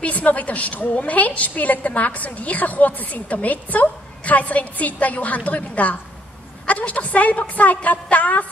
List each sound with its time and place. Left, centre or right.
0.0 s a woman's voice: left